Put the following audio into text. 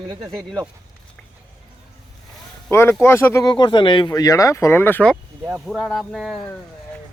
লইতেছে এটি লোক। ওখানে কয় শতক করছেন এই ইয়াটা ফলনটা সব? এটা পুরাটা আপনার।